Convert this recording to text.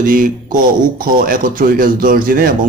যদি ক ও খ একত্র ওই কাজ 10 দিনে এবং